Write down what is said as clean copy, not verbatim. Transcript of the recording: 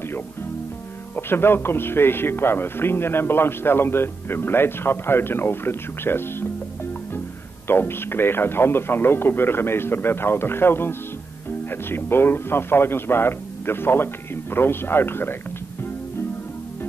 Op zijn welkomstfeestje kwamen vrienden en belangstellenden hun blijdschap uiten over het succes. Tops kreeg uit handen van loco-burgemeester wethouder Geldens het symbool van Valkenswaard, de valk, in brons uitgereikt.